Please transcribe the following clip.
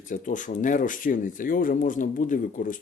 То, що не розчиниться, його вже можна буде використовувати.